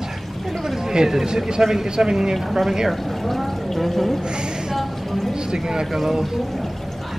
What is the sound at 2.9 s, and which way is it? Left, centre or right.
Speech, centre.